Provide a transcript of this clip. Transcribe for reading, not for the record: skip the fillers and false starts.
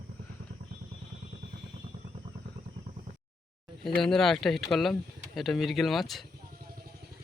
এই যে বন্ধুরা আরেকটা হিট করলাম, এটা মৃগেল মাছ।